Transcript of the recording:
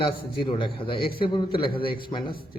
Zero লেখা যায়, x এর পরিবর্তে লেখা যায় এক্স মাইনাস।